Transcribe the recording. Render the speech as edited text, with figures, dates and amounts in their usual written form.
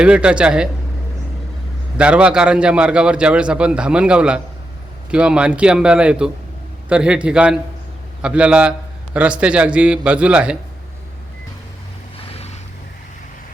Highway touch आहे. दारव्हा कारंजा मार्गावर ज्यावेळेस आपण धामणगावला किंवा मानकी आंब्याला येतो तर हे ठिकाण आपल्याला रस्त्याच्या अगदी बाजूला आहे.